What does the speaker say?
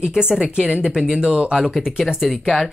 y que se requieren dependiendo a lo que te quieras dedicar.